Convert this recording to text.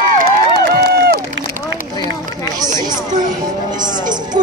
This is brave, this is brave.